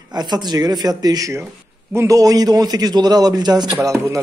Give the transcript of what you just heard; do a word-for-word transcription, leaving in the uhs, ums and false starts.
Yani satıcıya göre fiyat değişiyor. Bunu da on yedi on sekiz dolara alabileceğiniz kameralar bunlar.